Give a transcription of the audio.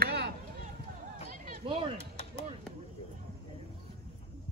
Lauren.